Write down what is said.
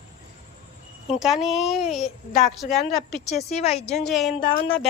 ఇంకాని doctor గారిని రప్పించేసి వైద్యం చేయిందామని నా.